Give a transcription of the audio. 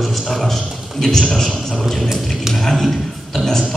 Stolarz, nie, przepraszam, w zawodzie elektryk i mechanik, natomiast